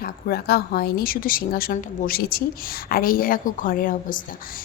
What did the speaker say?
ঠাকুর রাখা হয়নি, শুধু সিংহাসনটা বসেছি। আর এই দেখো ঘরের অবস্থা।